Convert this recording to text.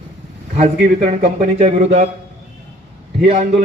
खाजगी वितरण कंपनीच्या विरोधात ठिय्या आंदोलन.